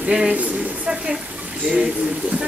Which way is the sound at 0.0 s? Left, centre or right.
Centre.